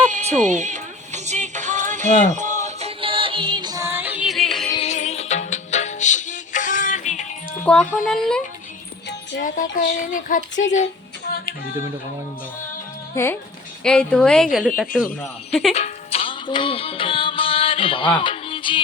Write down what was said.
খাচ্ছ? হ্যাঁ। কখন আনলে? একা একা এনে এনে খাচ্ছ যে। ভিটামিনটা কমা কিন্তু। হ্যাঁ, এই তো হয়ে গেল তা তো। না। বাবা।